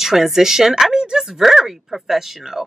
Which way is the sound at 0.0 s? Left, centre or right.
Centre.